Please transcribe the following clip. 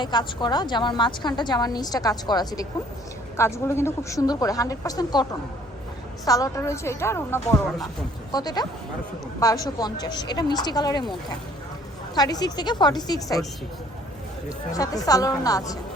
কাজ করা, জামার মাঝখানটা, জামার নিচটা কাজ করা আছে। দেখুন কাজগুলো কিন্তু খুব সুন্দর করে, 100% কটন। সালোয়ারটা রয়েছে এটা, আর ওড়না বড় ওড়না। কত এটা? 1250। এটা মিষ্টি কালারের মধ্যে, 36 থেকে 46 সাইজ, সাথে সালোয়ার ওড়না আছে।